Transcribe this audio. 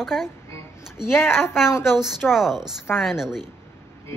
Okay? Yeah, I found those straws, finally.